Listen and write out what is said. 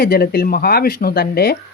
ജലത്തിൽ മഹാവിഷ്ണു തന്റെ